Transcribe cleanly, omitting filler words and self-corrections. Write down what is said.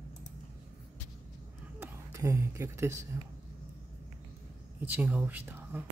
오케이, 깨끗했어요. 2층 가봅시다.